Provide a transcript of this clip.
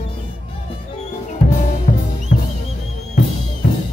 (no speech)